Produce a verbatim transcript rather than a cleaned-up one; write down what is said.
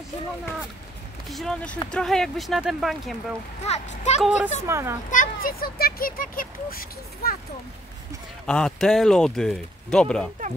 Zielona, taki zielony szyld, trochę jakbyś nad bankiem był. Tak, tam Koło gdzie są, Rossmanna. Tam gdzie są takie, takie puszki z watą. A te lody! Dobra.